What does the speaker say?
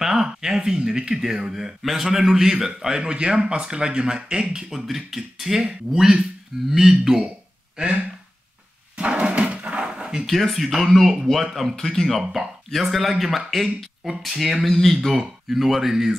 Jeg vinner ikke det og det. Men sånn er nå livet. Jeg er nå hjem, jeg skal legge meg egg og drikke te with Nido. Eh? In case you don't know what I'm talking about. Jeg skal lage meg egg og te med Nido. You know what it is.